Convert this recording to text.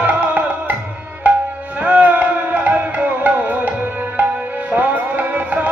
শ্যাম।